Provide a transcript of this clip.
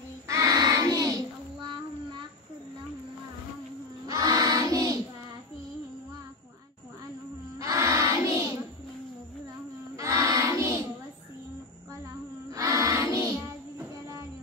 آمين. اللهم اغفر لهم وارحمهم. آمين. وعافيهم واعف عنهم. آمين. وأكرم نزلهم. آمين. ووسع مدخلهم. آمين. يا ذا الجلال.